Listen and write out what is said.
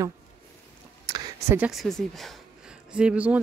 C'est-à-dire que si vous avez besoin.